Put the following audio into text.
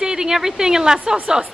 Updating everything in Las Osos.